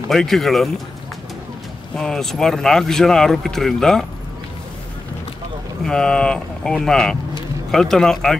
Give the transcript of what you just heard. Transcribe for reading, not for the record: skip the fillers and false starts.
ಬೈಕ್ಗಳನ್ನು ಸುಮಾರು 4 ಜನ ಆರೋಪಿತರಿಂದ ಅವನ್ನ ಕಳ್ತನ.